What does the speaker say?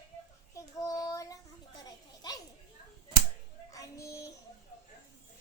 हे गोल हे करायचं आहे काय हे? आणि.